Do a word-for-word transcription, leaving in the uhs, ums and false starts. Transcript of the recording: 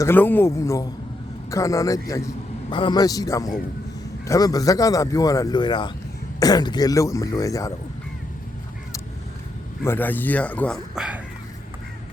စကလုံးမဟုတ်ဘူးနော်ခန္ဓာနဲ့ပြန်ကြည့်ဘာမှရှိတာမဟုတ်ဘူး။ဒါပေမဲ့ပါးစပ်ကသာပြောရတာလွယ်တာတကယ်လို့မလွယ်ကြတော့မဒါကြီးကအခုက။